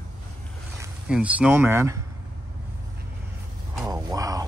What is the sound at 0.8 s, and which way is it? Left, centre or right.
Speech, centre.